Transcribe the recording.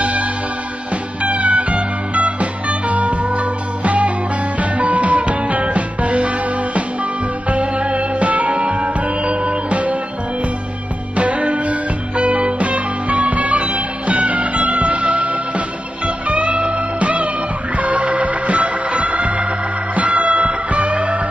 (no speech)